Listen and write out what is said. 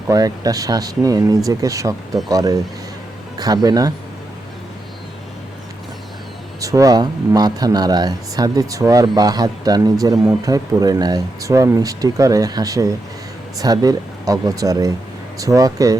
কয়েকটা শ্বাস নিয়ে নিজেকে শক্ত করে। খাবে না? ছোঁয়া মাথা নাড়ায়। সাদি ছোঁয়ার বাঁ হাতটা নিজের মুঠোয় পুরে নেয়। ছোঁয়া মিষ্টি করে হাসে সাদির অগোচরে। ছোঁয়াকে।